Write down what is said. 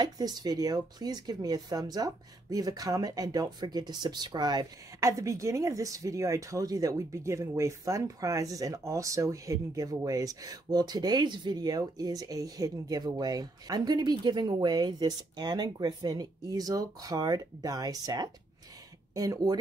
Like this video, please give me a thumbs up, leave a comment, and don't forget to subscribe. At the beginning of this video, I told you that we'd be giving away fun prizes and also hidden giveaways. Well, today's video is a hidden giveaway. I'm going to be giving away this Anna Griffin easel card die set. In order